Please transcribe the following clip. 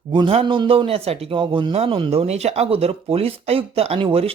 गुन्हा नोंदवण्यासाठी किंवा गुन्हा नोंदवण्याच्या अगोदर पोलीस आयुक्त आणि वरिष्ठ